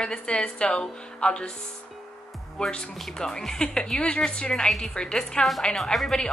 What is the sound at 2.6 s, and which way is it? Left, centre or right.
A woman's voice, left.